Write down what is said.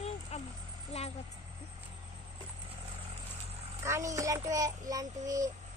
లాగొచ్చు. కానీ ఇలాంటివి.